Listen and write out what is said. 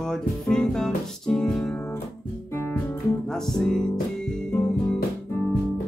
Fica o destino nascente.